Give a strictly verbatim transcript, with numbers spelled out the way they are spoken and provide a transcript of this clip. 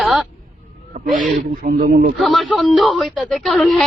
আপনার এরকম সন্দেহমূলক? আমার সন্দেহ হইতাছে, কারণ।